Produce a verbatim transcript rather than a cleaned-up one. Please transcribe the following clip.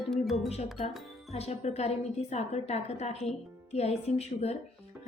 तुम्ही बघू शकता, अशा प्रकारे मी ती साखर टाकत आहे, ती आयसिंग शुगर.